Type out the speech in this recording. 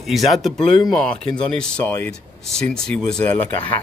He's had the blue markings on his side since he was like a hatch.